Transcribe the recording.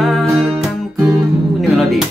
Biarkan ku, ini melodi.